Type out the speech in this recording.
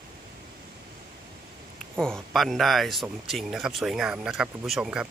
โอ้ปั้นได้สมจริงนะครับ สวยงามนะครับคุณผู้ชมครับ